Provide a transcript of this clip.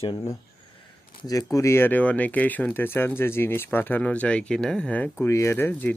জন্য। যে কুরিয়ারে অনেকেই শুনতে চান যে জিনিস পাঠানো যায় কিনা, হ্যাঁ, কুরিয়ারে।